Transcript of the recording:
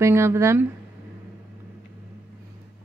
Of them.